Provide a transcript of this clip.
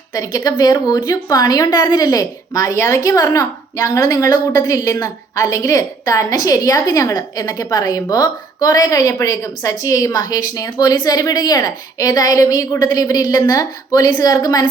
തനിക്കൊക്കെ വേറെ ഒരു പണിയുണ്ടായിരുന്നില്ലല്ലേ? മര്യാദയ്ക്ക് പറഞ്ഞോ ഞങ്ങൾ നിങ്ങളുടെ കൂട്ടത്തിലില്ലെന്ന്, അല്ലെങ്കിൽ തന്നെ ശരിയാക്കും ഞങ്ങൾ എന്നൊക്കെ പറയുമ്പോൾ കുറെ കഴിഞ്ഞപ്പോഴേക്കും സച്ചിയെയും മഹേഷിനെയും പോലീസുകാർ വിടുകയാണ്. ഏതായാലും ഈ കൂട്ടത്തിൽ ഇവരില്ലെന്ന് പോലീസുകാർക്ക്.